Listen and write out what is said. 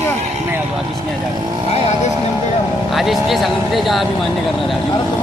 नाही, अजून आदेश नाही झाला. काय आदेश नेमके काय? आदेश जे सांगून ते ज्या आम्ही मान्य करणार आहे.